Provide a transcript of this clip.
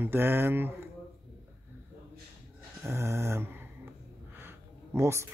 And then most